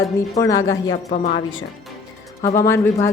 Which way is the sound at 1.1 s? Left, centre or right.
Left.